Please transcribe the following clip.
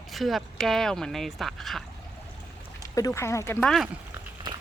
เคลือบแก้วเหมือนในสระค่ะ ไปดูภายในกันบ้าง